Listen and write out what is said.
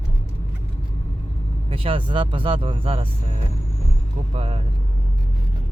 Хоча позаду зараз купа.